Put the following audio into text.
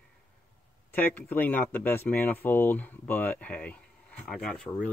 Technically not the best manifold, but hey, I got it for really